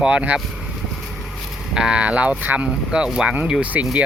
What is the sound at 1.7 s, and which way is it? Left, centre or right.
Speech, centre.